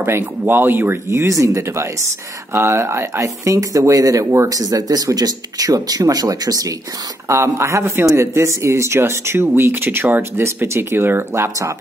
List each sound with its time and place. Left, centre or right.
0.0 s speech: right
1.2 s speech: right
3.4 s speech: right
7.2 s speech: right
10.4 s speech: right